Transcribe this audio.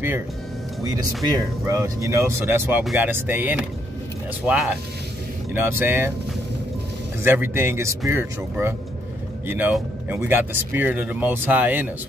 Spirit. We the spirit, bro. You know, so that's why we got to stay in it. That's why. You know what I'm saying? Because everything is spiritual, bro. You know, and we got the spirit of the Most High in us.